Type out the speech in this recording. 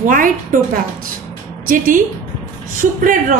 White topaz, যেটি শুক্রের।